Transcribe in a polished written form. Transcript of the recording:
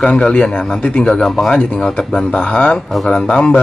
Kalian ya. Nanti tinggal gampang aja, tinggal tap dan tahan, lalu kalian tambah.